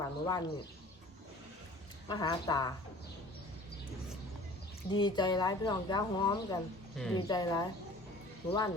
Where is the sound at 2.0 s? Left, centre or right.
Centre.